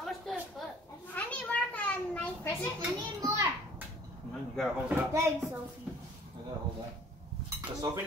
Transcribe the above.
How much do I put? I need more than my Press it. I need more. You gotta hold it up. Thanks, Sophie. You gotta hold that. Does Sophie